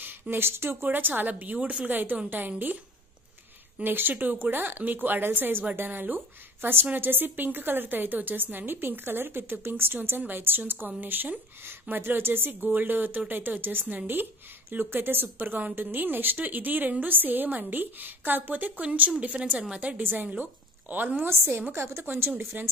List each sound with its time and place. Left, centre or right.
0.0 s speech: right
0.8 s a woman's voice: right
3.8 s a woman's voice: right
20.0 s a woman's voice: right